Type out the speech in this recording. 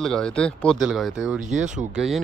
लगाए थे, पौधे लगाए थे और ये सूख गए। ये।